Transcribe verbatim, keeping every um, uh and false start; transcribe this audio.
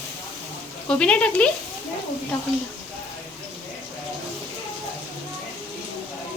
कोबी नाही टाकली? टाकून द्या.